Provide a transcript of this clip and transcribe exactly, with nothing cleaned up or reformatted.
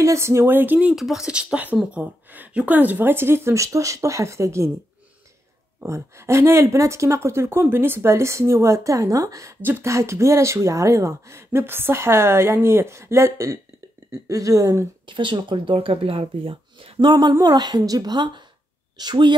لا سنيوا كيني نكبو حتى تشطح في مقور لو كان بغيتي لي تمشطوح شطوحه في ثاقيني. Voilà هنايا البنات كما قلت لكم بالنسبة للسنيوه تاعنا جبتها كبيرة شوية عريضة، mais بصح يعني لا كيفاش نقول دركا بالعربية، normalement راح نجيبها شوية.